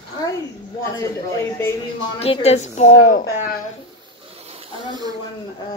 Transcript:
I wanted a baby monitor Get this ball. So bad. I remember when.